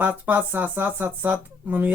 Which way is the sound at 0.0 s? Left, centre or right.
Right.